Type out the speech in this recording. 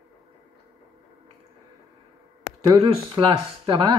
Dodostoma.